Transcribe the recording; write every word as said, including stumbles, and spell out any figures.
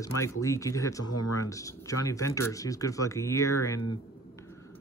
Mike Leake, he could hit some home runs. Johnny Venters, he's good for like a year and